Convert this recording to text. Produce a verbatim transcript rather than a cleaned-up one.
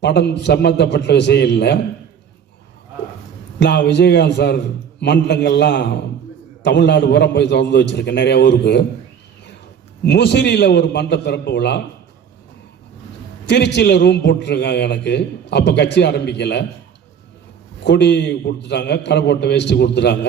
படம் சம்மந்தப்பட்ட விஷயம் இல்லை. நான் விஜயகாந்த் சார் மன்றங்கள்லாம் தமிழ்நாடு பூரா போய் திறந்து வச்சுருக்கேன் நிறையா ஊருக்கு. முசிறியில் ஒரு மன்ற திறப்பு விழா, திருச்சியில் ரூம் போட்டிருக்காங்க எனக்கு. அப்போ கட்சி ஆரம்பிக்கலை, கொடி கொடுத்துட்டாங்க, கடை போட்ட வேஷ்டி கொடுத்துட்டாங்க.